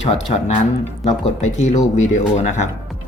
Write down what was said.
ช็อตนั้น เรากดไปที่รูปวิดีโอนะครับ